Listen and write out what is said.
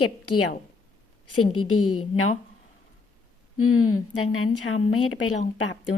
ก็บเกี่ยว สิ่งดีๆ เนาะ ดังนั้นชาวเมษไปลองปรับดู